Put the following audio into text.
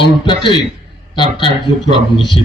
দলটাকেই তার কার্যক্রম নিষিদ্ধ।